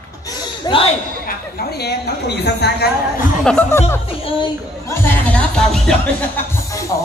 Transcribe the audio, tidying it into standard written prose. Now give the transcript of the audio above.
Rồi, nói đi em, nói câu gì sang sang coi. Sophie ơi, nó xa rồi đó. Sao rồi?